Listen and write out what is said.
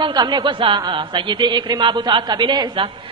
Hin qabne gosa sayyidii Ikrimaa buta akka bineensa.